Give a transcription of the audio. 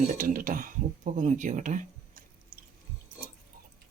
വെന്തിട്ടുണ്ട് കേട്ടോ. ഉപ്പൊക്കെ നോക്കി നോക്കട്ടെ.